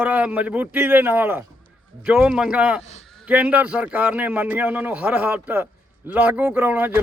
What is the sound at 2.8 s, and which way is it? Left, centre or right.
Speech, left.